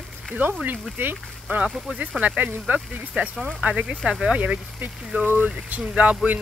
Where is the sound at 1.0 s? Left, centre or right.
Right.